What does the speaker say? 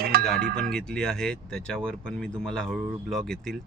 नवीन गाडी पण घेतली आहे, त्याच्यावर पण मी तुम्हाला हळूहळू ब्लॉग येतील.